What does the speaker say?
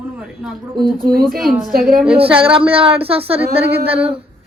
ఊకే Instagram. Instagram మీద వాడిసి వస్తారు ఇద్దరికిద్దరు.